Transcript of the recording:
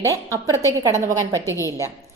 അപ്പുറത്തേക്ക് കടന്നു പോകാൻ പറ്റുകയില്ല.